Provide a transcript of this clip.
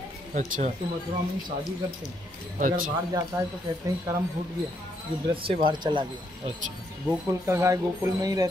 अच्छा। तो मथुरा में ही शादी करते हैं। अगर बाहर जाता है तो कहते हैं कर्म फूट गया, जो ब्रज से बाहर चला गया। अच्छा। गोकुल का गाय गोकुल में ही रहता।